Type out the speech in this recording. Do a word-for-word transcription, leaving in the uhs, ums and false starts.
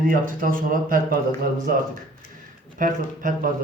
Yaptıktan sonra pert bardaklarımızı artık pert, pert bardak.